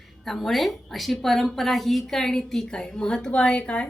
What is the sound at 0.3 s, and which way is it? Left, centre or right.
A woman's voice, centre.